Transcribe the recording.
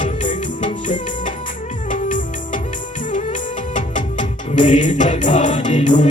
పెట్టు. వేటగాని.